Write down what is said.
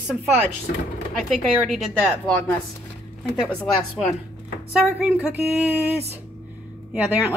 Some fudge. I think I already did that, Vlogmas. I think that was the last one. Sour cream cookies. Yeah, they aren't.